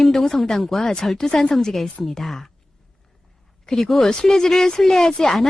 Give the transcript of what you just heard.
임동 성당과 절두산 성지가 있습니다. 그리고 순례지를 순례하지 않아.